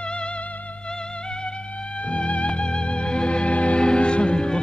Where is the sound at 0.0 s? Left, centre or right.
Left.